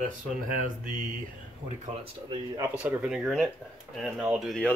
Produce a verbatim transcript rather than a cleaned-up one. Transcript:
This one has the, what do you call that stuff? The apple cider vinegar in it. And I'll do the other.